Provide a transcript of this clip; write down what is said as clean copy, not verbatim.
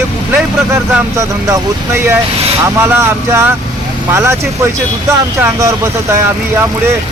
कुठल्याही प्रकारचा आमचा धंदा होत नाही आहे. आम्हाला आमच्या मालाचे पैसेसुद्धा आमच्या अंगावर बसत आहे. आम्ही यामुळे.